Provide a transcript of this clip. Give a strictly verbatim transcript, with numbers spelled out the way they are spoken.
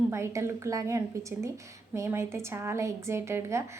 బయట లుక్ లాగే అనిపించింది. మేమైతే చాలా ఎగ్జైటెడ్గా.